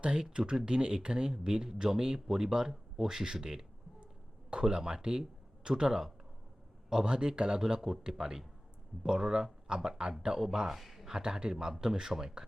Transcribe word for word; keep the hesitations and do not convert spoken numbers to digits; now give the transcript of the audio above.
সাপ্তাহিক ছুটির দিনে এখানে ভিড় জমে পরিবার ও শিশুদের। খোলা মাঠে ছোটরা অবাধে খেলাধুলা করতে পারে, বড়রা আবার আড্ডা ও বা হাঁটাহাঁটির মাধ্যমে সময় কাটায়।